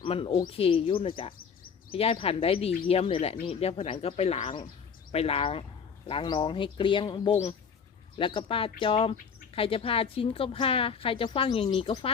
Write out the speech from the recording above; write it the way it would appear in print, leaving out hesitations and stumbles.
มันโอเคอยู่นะจ๊ะ ขยายพันธุ์ได้ดีเยี่ยมเลยแหละนี่เดี๋ยวพนันก็ไปล้าง ล้างน้องให้เกลี้ยงบง แล้วก็ป้าจอม ใครจะพาชิ้นก็พาใครจะฟังอย่างนี้ก็ฟัง